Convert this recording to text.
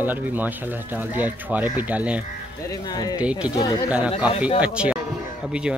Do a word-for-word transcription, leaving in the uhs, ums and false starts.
Colour भी माशाल्लाह डाल दिया, छुआरे भी डाले हैं और देख के जो लुक है ना काफ़ी अच्छी। अभी जो।